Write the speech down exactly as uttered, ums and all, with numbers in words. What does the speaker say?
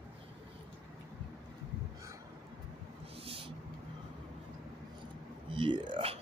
Yeah.